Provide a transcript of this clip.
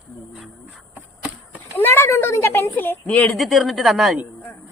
എന്നാടാ ഉണ്ടോ നിന്റെ പെൻസില്? നീ എഴുതി തീർന്നിട്ട് തന്നാ മതി.